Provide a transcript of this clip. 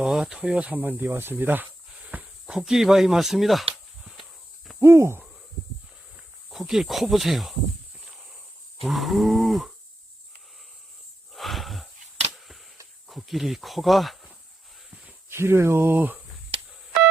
토요 산만디 왔습니다. 코끼리 바위 맞습니다. 오! 코끼리 코 보세요. 우! 코끼리 코가 길어요.